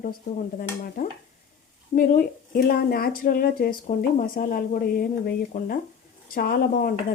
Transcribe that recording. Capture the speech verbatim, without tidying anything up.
వస్తూ ఉంటుంది అనమాట. మీరు ఇలా న్యాచురల్గా చేసుకోండి, మసాలాలు కూడా ఏమి వేయకుండా చాలా బాగుంటుంది.